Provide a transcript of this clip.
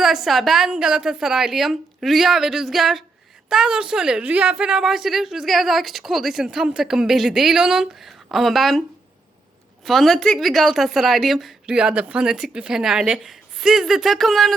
Arkadaşlar, ben Galatasaraylıyım. Rüya ve Rüzgar. Daha doğrusu şöyle, Rüya Fenerbahçeli, Rüzgar daha küçük olduğu için tam takım belli değil onun. Ama ben fanatik bir Galatasaraylıyım. Rüya da fanatik bir Fenerli. Siz de takımlarınızı